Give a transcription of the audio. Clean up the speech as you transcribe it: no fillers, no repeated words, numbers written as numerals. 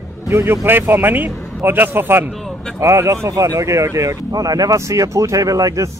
You play for money or just for fun? No, ah, just for fun. Okay. Oh, I never see a pool table like this.